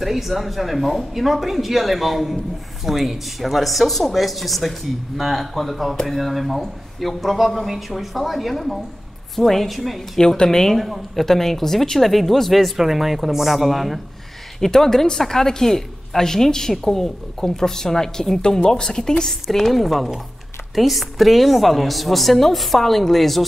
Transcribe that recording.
3 anos de alemão e não aprendi alemão fluente. Agora, se eu soubesse disso daqui quando eu estava aprendendo alemão, eu provavelmente hoje falaria alemão fluentemente. Eu também. Inclusive, eu te levei duas vezes para a Alemanha quando eu morava lá, né? Então, a grande sacada é que a gente, como profissional, então logo isso aqui tem extremo valor. Tem extremo valor. Se você não fala inglês ou